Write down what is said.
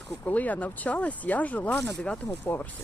Коли я навчалась, я жила на дев'ятому поверсі.